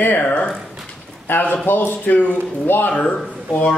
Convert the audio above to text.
Air as opposed to water or